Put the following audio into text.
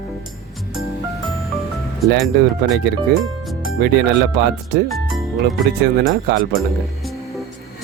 Land விற்பனைக்கு இருக்குது. Video நல்லா பார்த்துட்டு உங்களுக்கு பிடிச்சிருந்துன்னா கால் பண்ணுங்கள்.